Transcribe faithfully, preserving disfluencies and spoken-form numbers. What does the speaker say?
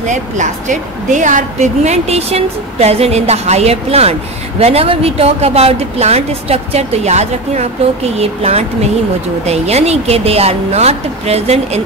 है plastid. They are pigmentations present in the higher plant. Whenever we talk about the plant structure, तो याद रखें आप लोग कि ये प्लांट में ही मौजूद हैं, यानी कि they are not present in।